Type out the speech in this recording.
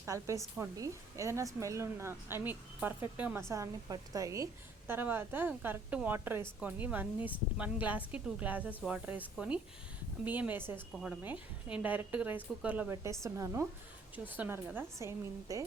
కలిపేసుకోండి. ఏదైనా స్మెల్ ఉన్నా, I mean పర్ఫెక్ట్గా మసాలాన్ని పట్టుతాయి. తర్వాత కరెక్ట్ వాటర్ వేసుకొని 1 గ్లాస్కి 2 గ్లాసెస్ వాటర్ వేసుకొని బియ్యం వేసేసుకోవడమే. నేను డైరెక్ట్గా రైస్ కుక్కర్లో పెట్టేస్తున్నాను, చూస్తున్నారు కదా, సేమ్ ఇంతే.